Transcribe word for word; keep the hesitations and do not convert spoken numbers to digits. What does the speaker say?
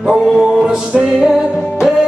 I wanna stay at